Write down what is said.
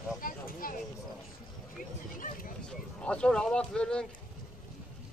Այսօր հավաքվել ենք։